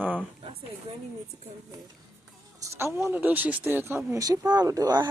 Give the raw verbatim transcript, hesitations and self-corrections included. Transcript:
Uh, I said Granny needs to come here. I wonder do she still come here? She probably do. I.